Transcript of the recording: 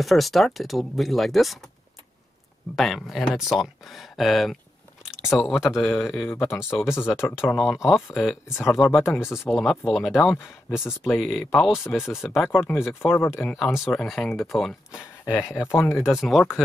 First start, it will be like this. Bam, and it's on. So what are the buttons? So this is a turn on off. It's a hardware button. This is volume up, volume down. This is play pause. This is backward, music forward, and answer and hang the phone. Phone, it doesn't work.